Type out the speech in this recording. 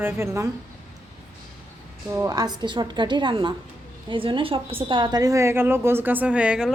ফেললাম। তো আজকে শর্টকাটই রান্না, এই জন্য সব কিছু তাড়াতাড়ি হয়ে গেল, গোছ গাছও হয়ে গেল।